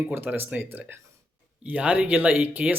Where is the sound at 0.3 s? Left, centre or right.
Right.